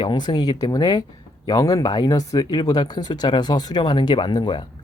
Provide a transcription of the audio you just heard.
0승이기 때문에 0은 마이너스 1보다 큰 숫자라서 수렴하는 게 맞는 거야.